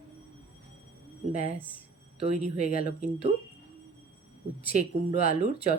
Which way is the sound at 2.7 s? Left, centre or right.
Left.